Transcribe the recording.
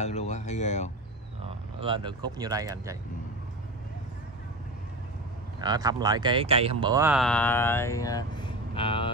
Luôn á, thấy ghê không? Nó lên được khúc như đây anh chị. Ừ. Thăm lại cái cây hôm bữa.